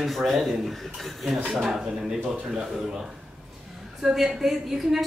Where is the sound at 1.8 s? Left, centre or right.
Centre.